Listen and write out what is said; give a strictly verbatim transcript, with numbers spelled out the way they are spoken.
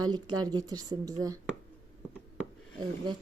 Güzellikler getirsin bize. Evet.